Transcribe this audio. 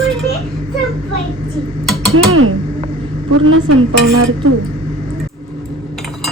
संपवायची. पूर्ण संपवणार तू.